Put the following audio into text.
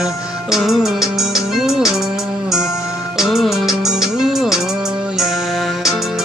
Ooh, ooh, yeah.